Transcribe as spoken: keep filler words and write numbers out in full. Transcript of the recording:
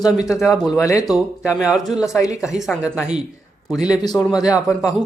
मित्र त्याला बोलवायला येतो, त्यामुळे अर्जुनला सायली काही सांगत नाही. पुढील एपिसोडमध्ये आपण पाहू.